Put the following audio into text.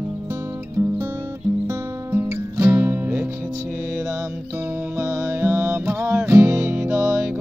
রেখেছিলাম তোমায় আমার হৃদয়।